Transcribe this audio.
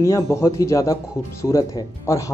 दुनिया बहुत ही ज़्यादा खूबसूरत है और।